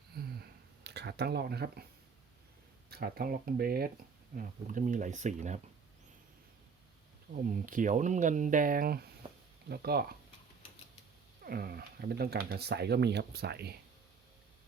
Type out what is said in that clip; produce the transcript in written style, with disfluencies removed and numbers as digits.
ขาตั้งล็อกนะครับ ขาตั้งล็อกเบสผมจะมีหลายสีนะครับ อมเขียวน้ำเงินแดง แล้วก็ ถ้าไม่ต้องการกันใสก็มีครับใส